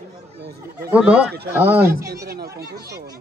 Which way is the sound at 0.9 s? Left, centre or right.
Centre.